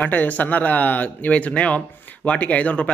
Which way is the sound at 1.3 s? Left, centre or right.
Left.